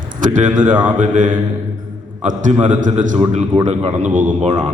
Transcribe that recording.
പിറ്റേന്ന് രാവിലെ അത്തിമരത്തിന്റെ ചുവട്ടിൽ കൂടെ കടന്നു പോകുമ്പോഴാണ്.